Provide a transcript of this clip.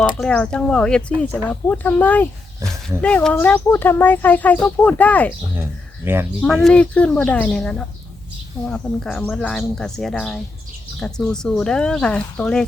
อกแล้วจังเว้า FC จะว่าพูดทำไม เลขออกแล้วพูดทำไมใครๆก็พูดได้ เออแม่นอีหลี มันรีขึ้นบ่ได้นี่แหละเนาะเพราะว่าเพิ่นก็เมื่อหลายเพิ่นก็เสียดายก็สู้ๆเด้อค่ะ ตัวเลข